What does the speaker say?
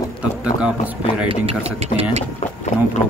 तब तक आप उस पर राइडिंग कर सकते हैं, नो प्रॉब्लम।